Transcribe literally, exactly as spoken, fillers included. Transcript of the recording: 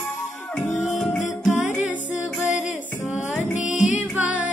नींद का रस बरसाने।